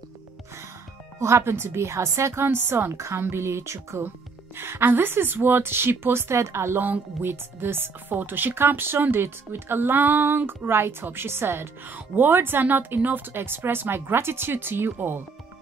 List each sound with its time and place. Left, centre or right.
1.2 s a woman's voice: right